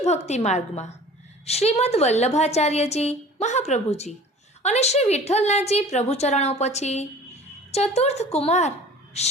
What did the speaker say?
ભક્તિ માર્ગમાં શ્રીમદ વલ્લભાચાર્યજી મહાપ્રભુજી અને શ્રી વિઠ્ઠલનાથજી પ્રભુચરણો પછી ચતુર્થ કુમાર.